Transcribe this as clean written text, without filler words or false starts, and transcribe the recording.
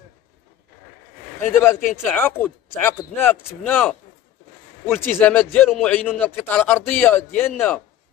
يعني دابا كاين تعاقد، تعاقدنا، كتبنا والالتزامات ديالهم وعينوا لنا القطعة الأرضية ديالنا.